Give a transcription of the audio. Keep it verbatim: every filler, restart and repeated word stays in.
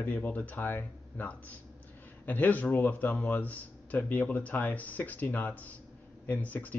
Be able to tie knots. And his rule of thumb was to be able to tie sixty knots in sixty.